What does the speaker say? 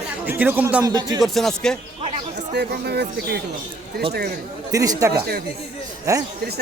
কীরকম দাম বিক্রি করছেন আজকে? আজকে কম দামে বিক্রি করলাম 30 টাকা করে। 30 টাকা? হ্যাঁ।